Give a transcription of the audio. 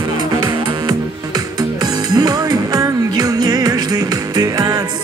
Мой ангел нежный, ты от.